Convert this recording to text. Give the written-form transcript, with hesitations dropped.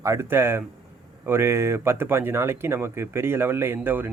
அடுத்த ஒரு 10-15 நாளைக்கு நமக்கு பெரிய லெவலில் எந்த ஒரு